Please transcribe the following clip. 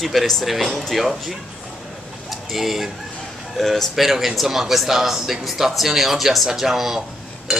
Per essere venuti oggi e spero che insomma questa degustazione oggi assaggiamo.